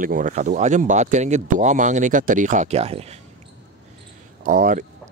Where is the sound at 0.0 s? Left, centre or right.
Right.